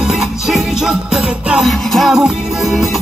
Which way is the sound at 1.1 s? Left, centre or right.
Right.